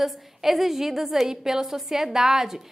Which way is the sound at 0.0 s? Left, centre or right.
Centre.